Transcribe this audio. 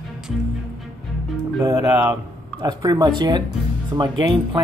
But that's pretty much it. So my game plan.